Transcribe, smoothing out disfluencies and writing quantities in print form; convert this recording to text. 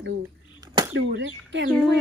ดู ดูด้วยแก่นด้วย